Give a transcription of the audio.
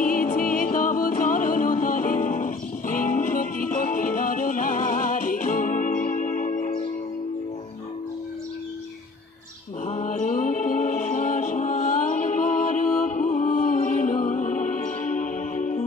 তব চরণ তলে বিংশতি কোটি নর নারী গো। ভারত শ্মশান পর পূর্ণ।